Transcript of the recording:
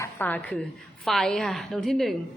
ตาคือไฟค่ะดวงที่หนึ่ง